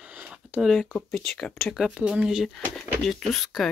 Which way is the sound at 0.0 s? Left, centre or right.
Right.